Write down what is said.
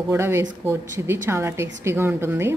కూడా వేసుకోవచ్చు. ఇది చాలా టేస్టీగా ఉంటుంది.